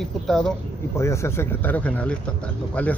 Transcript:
Diputado y podía ser secretario general estatal, lo cual es